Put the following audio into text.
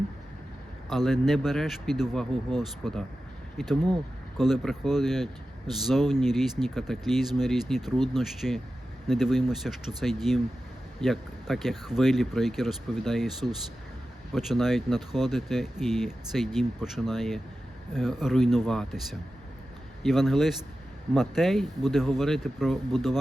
Але не береш під увагу Господа. І тому, коли приходять ззовні різні катаклізми, різні труднощі, не дивуємося, що цей дім, так як хвилі, про які розповідає Ісус, починають надходити, і цей дім починає руйнуватися. Євангелист Матей буде говорити про будування.